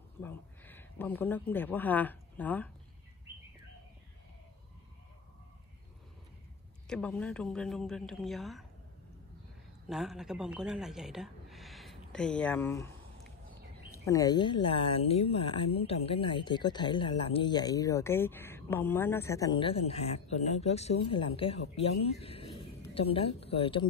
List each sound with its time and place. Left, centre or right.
0.2 s speech: centre
6.9 s speech: centre
9.8 s speech: centre
14.0 s speech: centre